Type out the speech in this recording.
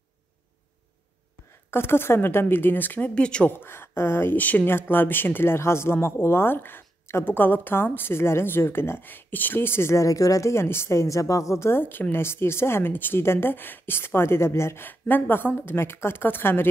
Qat-qat xəmirdən bildiyiniz kimi bir çox şirniyyatlar, bişintilər hazırlamaq olar. Bu qalıb tam sizlərin zövqünə. İçliyi sizlərə görədir, yəni istəyinizə bağlıdır. Kim nə istəyirsə həmin içlikdən də istifadə edə bilər. Mən baxın, demək, qat-qat xəmiri